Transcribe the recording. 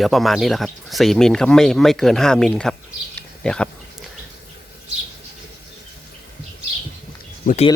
อประมาณนี้แหละครับ4 มิลครับไม่เกิน5 มิลครับ เนี่ยครับ เมื่อกี้